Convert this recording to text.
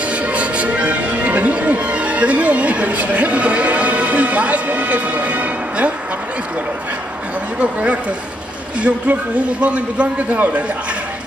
Ik ben nu al moe. Ben je nu al moe? Ik ben er helemaal doorheen. Maar ik loop nog even doorheen. Ja? Ga nog even doorlopen. Ja, maar je hebt ook karakter. Die zo'n club van 100 man in bedwang kunt houden. Ja.